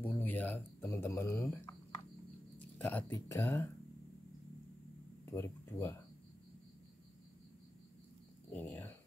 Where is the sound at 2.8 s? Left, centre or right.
Centre.